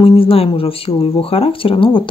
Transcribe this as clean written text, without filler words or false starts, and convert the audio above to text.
Мы не знаем уже в силу его характера, но вот.